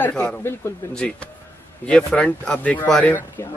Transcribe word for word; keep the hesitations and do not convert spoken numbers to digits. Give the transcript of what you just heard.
दिखा रहा हूँ। बिल्कुल बिल्कुल जी। ये फ्रंट आप देख पा रहे हैं।